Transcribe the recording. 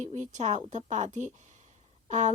vijjā udapādi